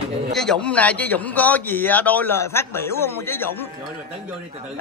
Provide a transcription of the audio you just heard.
Chế Dũng này, chế Dũng có gì đôi lời phát biểu không chế Dũng? Rồi tấn vô đi từ từ.